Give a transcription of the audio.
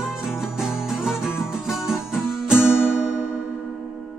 (no speech)